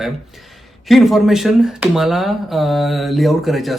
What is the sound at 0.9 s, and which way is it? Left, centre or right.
Speech, centre.